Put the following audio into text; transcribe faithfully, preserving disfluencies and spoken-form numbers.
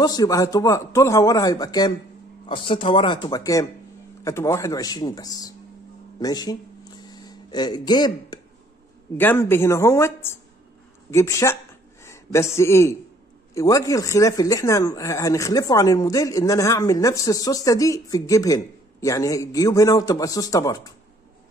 يبقى هتبقى طولها ورا هيبقى كام؟ قصتها ورا هتبقى كام؟ هتبقى واحد وعشرين بس. ماشي. جيب جنب هنا اهوت، جيب شق، بس إيه وجه الخلاف اللي إحنا هنخلفه عن الموديل؟ ان أنا هعمل نفس السوسته دي في الجيب هنا، يعني الجيوب هنا هتبقى سوسته برضه.